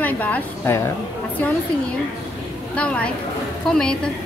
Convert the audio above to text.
Lá embaixo. É. Aciona o sininho, dá um like, comenta.